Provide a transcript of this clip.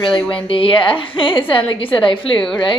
Really windy, yeah. It sounded like you said I flew, right?